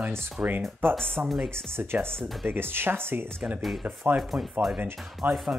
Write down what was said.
screen, but some leaks suggest that the biggest chassis is going to be the 5.5-inch iPhone.